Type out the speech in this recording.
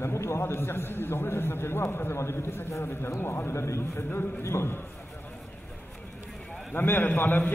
La monte au haras de Cercy, désormais à Saint-Éloi, après avoir débuté sa carrière d'étalon au haras de l'Abbaye, près de Limoges. La mère est par la